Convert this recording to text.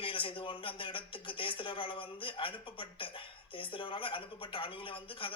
வேலை செய்து கொண்டு அந்த இடத்துக்கு தேசத்தலைவரால் வந்து அனுப்பப்பட்ட அணியில வந்து கதை.